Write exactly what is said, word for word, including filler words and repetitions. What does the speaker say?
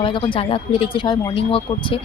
সবাই তখন জানলা খুলে দেখছে, সবাই মর্নিং ওয়াক করছে।